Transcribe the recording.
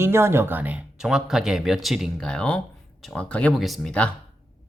2년여간에 정확하게 며칠인가요? 정확하게 보겠습니다.